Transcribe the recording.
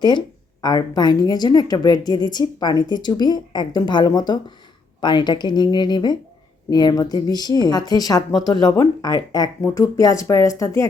তেল আর বাইন্ডিংয়ের জন্য একটা ব্রেড দিয়ে দিচ্ছি। পানিতে চুবিয়ে একদম ভালো মতো পানিটাকে নিংড়ে নেবে, নিয়ের মধ্যে মিশিয়ে সাথে স্বাদ মতো লবণ আর এক মুঠো পেঁয়াজ বেরেস্তা দিয়ে।